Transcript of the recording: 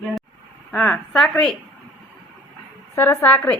ಹಾಂ, ಸಾಕ್ರಿ ಸರ, ಸಾಕ್ರಿ.